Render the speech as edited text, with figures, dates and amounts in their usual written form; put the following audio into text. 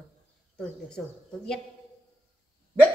Tôi được rồi, tôi biết. Biết.